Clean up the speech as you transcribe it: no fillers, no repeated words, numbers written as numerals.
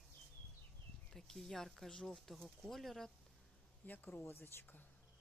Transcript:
Такі ярко-жовтого кольору, як розочка.